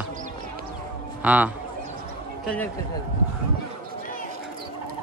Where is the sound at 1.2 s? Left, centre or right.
Centre.